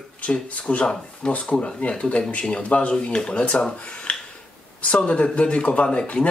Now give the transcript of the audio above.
czy skórzany. No skóra, nie, tutaj bym się nie odważył i nie polecam. Są dedykowane cleanery.